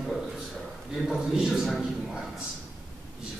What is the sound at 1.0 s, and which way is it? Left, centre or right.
Speech, centre.